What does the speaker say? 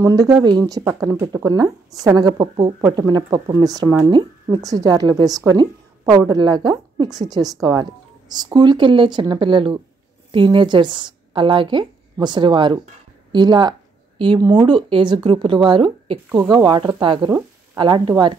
ముందుగా వేయించి పక్కన పెట్టుకున్న శనగపప్పు పొట్టుమినపప్పు మిశ్రమాన్ని మిక్సీ జార్లో వేసుకొని పౌడర్ లాగా మిక్సీ చేసుకోవాలి. స్కూల్కి వెళ్ళే చిన్నపిల్లలు, టీనేజర్స్, అలాగే ముసలివారు, ఇలా ఈ మూడు ఏజ్ గ్రూపుల వారు ఎక్కువగా వాటర్ తాగరు. అలాంటి వారికి.